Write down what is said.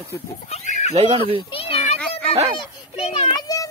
ലൈവാണിത്.